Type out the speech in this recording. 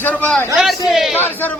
रुपये. 400. 400.